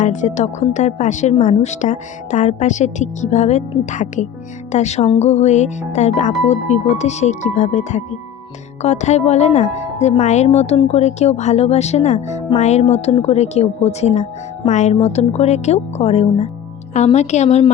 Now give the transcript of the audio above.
যে তখন তার পাশের মানুষটা তার পাশে ঠিক কীভাবে থাকে, তার সঙ্গ হয়ে তার আপদ বিপদে সে কীভাবে থাকে। কথায় বলে না যে মায়ের মতন করে কেউ ভালোবাসে না, মায়ের মতন করে কেউ বোঝে না, মায়ের মতন করে কেউ করেও না। আমাকে আমার।